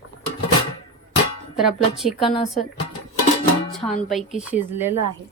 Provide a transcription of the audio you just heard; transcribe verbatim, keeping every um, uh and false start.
तर आपलं चिकन असं छानपैकी शिजलेलं आहे.